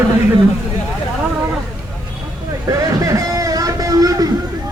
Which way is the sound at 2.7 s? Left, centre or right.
Right.